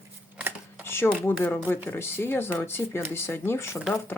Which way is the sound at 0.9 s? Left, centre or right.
Left.